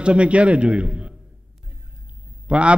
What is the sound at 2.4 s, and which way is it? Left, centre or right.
Speech, right.